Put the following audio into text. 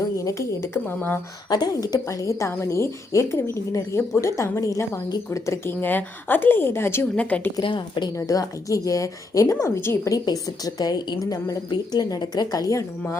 எனக்கு எதுக்கு மாமா, அதான் என்கிட்ட பழைய தாவணி, ஏற்கனவே நீங்கள் நிறைய புது தாவணியெல்லாம் வாங்கி கொடுத்துருக்கீங்க, அதில் ஏதாச்சும் ஒன்றை கட்டிக்கிறேன் அப்படின்னதும், ஐயையே என்னம்மா விஜய் இப்படி பேசிட்டு இருக்க, இது நம்மளை வீட்டில் நடக்கிற கல்யாணமா?